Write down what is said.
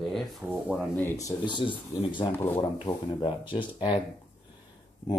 There for what I need. So this is an example of what I'm talking about. Just add more.